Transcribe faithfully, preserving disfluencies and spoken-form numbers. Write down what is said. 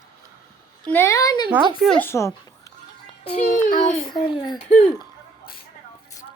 Ne Ne yapıyorsun? Alsana.